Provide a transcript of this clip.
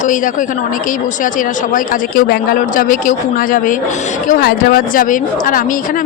তো এই দেখো এখানে অনেকেই বসে আছে, এরা সবাই কাজে, কেউ ব্যাঙ্গালোর যাবে, কেউ পুনা যাবে, কেউ হায়দ্রাবাদ যাবে। আর আমি এখানে।